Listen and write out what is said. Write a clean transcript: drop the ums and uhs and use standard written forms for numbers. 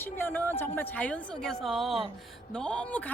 보시면은 정말 자연 속에서 너무.